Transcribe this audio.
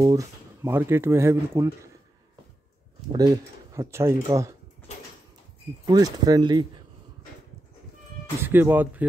और मार्केट में है बिल्कुल बड़े अच्छा इनका टूरिस्ट फ्रेंडली। इसके बाद फिर।